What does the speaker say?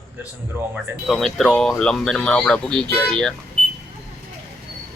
દર્શન કરવા માટે. તો મિત્રો, લંબેનમાં આપણે પૂગી ગયા છીએ.